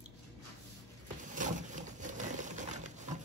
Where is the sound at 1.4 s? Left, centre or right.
Right.